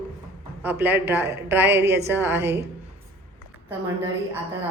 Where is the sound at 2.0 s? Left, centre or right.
Centre.